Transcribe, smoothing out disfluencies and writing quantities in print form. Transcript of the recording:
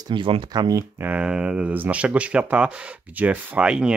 Tymi wątkami z naszego świata, gdzie fajnie.